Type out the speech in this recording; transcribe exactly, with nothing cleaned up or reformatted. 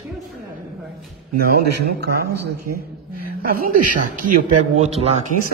Não, deixa no carro isso daqui. Ah, vamos deixar aqui, eu pego o outro lá. Quem sabe?